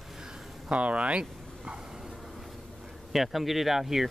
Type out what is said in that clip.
All right. Yeah, come get it out here.